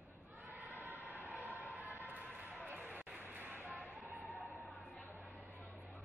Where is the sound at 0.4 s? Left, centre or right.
Right.